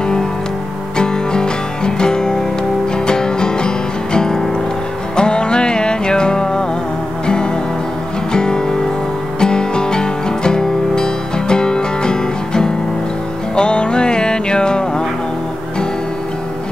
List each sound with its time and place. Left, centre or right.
0.9 s music: centre